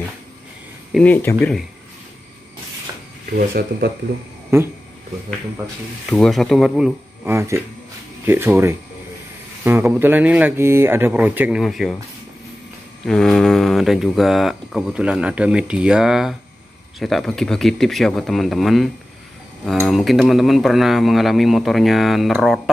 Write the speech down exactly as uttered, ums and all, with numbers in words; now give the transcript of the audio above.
Ini jam berapa ya? dua puluh satu empat puluh. Hah? dua puluh satu empat puluh. dua puluh satu empat puluh. Ah, cek, cek sore. Nah, kebetulan ini lagi ada project nih Mas yo. Nah, dan juga kebetulan ada media. Saya tak bagi-bagi tips ya buat teman-teman. Nah, mungkin teman-teman pernah mengalami motornya nerotok.